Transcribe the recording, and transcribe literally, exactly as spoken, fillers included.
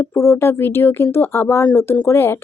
পুরোটা ভিডিও কিন্তু আবার নতুন করে অ্যাড।